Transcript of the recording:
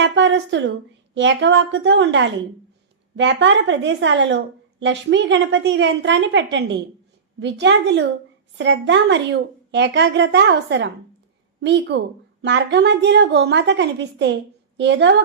వ్యాపారస్తులు ఏకవాక్కుతో ఉండాలి. వ్యాపార ప్రదేశాలలో లక్ష్మీ గణపతి యంత్రాన్ని పెట్టండి. విద్యార్థులు శ్రద్ధ మరియు ఏకాగ్రత అవసరం. మీకు మార్గమధ్యలో గోమాత కనిపిస్తే ఏదో.